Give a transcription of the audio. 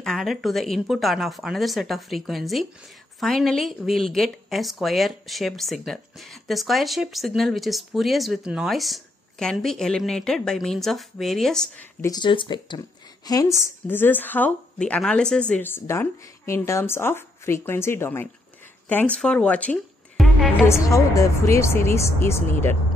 Added to the input on of another set of frequency. Finally, we will get a square shaped signal. The square shaped signal, which is spurious with noise, can be eliminated by means of various digital spectrum. Hence, this is how the analysis is done in terms of frequency domain. Thanks for watching. This is how the Fourier series is needed.